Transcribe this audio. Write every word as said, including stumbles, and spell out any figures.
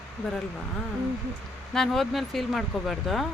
ಬರಲ್ವಾ? ನಾನು ಹೋದ್ಮೇಲೆ ಫೀಲ್ ಮಾಡ್ಕೋಬಾರ್ದು.